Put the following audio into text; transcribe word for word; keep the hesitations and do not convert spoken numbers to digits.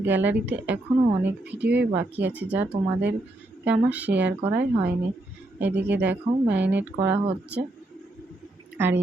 গ্যালারিতে এখনও অনেক ভিডিওই বাকি আছে, যা তোমাদেরকে আমার শেয়ার করাই হয়নি। এদিকে দেখো ম্যারিনেট করা হচ্ছে। আর।